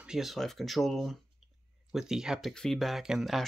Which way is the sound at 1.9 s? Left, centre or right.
Centre.